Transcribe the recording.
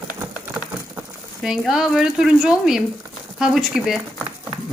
Renk, aa böyle turuncu olmayayım. Havuç gibi.